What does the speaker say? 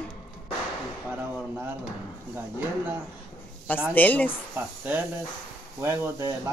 Y para adornar gallinas, pasteles, chanchos, pasteles, juegos de.